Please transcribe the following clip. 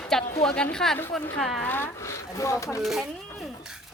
จัดครัวกันค่ะทุกคนค่ะ ครัวคอนเทนต์